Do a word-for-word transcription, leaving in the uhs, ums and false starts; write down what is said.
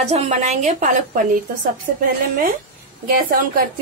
आज हम बनाएंगे पालक पनीर। तो सबसे पहले मैं गैस ऑन करती हूँ।